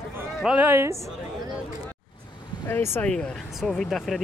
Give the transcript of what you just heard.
Valeu aí, isso. É isso aí, galera. Sou o vídeo da feira de